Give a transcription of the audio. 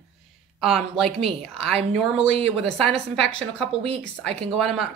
Like me, I'm normally with a sinus infection a couple weeks, I can go on.